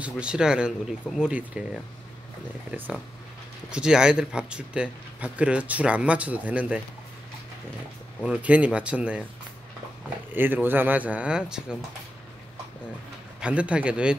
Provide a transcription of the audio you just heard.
모습을 싫어하는 우리 꼬물이들이에요. 네, 그래서 굳이 아이들 밥 줄 때 밥그릇 줄 안 맞춰도 되는데, 네, 오늘 괜히 맞췄네요. 네, 애들 오자마자 지금 반듯하게 놓여.